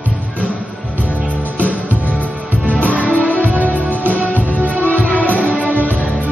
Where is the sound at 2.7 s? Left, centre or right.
Left.